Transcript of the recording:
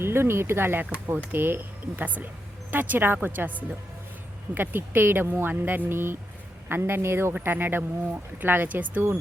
ఇల్లు నీట్గా లేకపోతే ఇంకా అసలు ఎంత చిరాకు వచ్చేస్తుందో. ఇంకా తిట్టేయడము, అందరినీ ఏదో ఒకటి అనడము, అట్లాగా చేస్తూ.